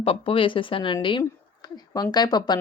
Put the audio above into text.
పప్పు వేసేసానండి, వంకాయ పప్పు.